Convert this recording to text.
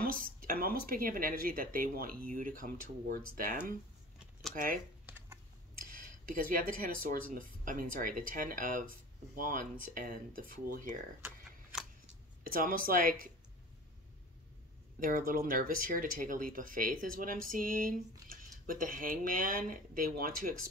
I'm almost picking up an energy that they want you to come towards them, okay? Because we have the Ten of Swords and the Ten of Wands and the Fool here. It's almost like they're a little nervous here to take a leap of faith is what I'm seeing. With the Hangman, they want to